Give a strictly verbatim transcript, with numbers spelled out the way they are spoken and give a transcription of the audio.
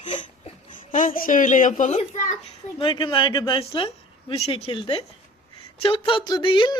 Heh, şöyle yapalım. Bakın arkadaşlar, bu şekilde. Çok tatlı değil mi?